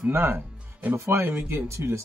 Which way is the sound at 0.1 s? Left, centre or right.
Right.